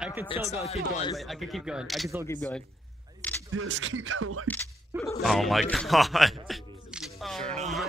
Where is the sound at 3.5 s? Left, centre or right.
Right.